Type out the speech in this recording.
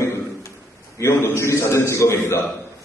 위험 노출이 잦은 직업입니다.